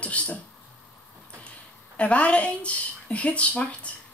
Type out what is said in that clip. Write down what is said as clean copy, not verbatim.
Uiterste. Er waren eens een gitzwart.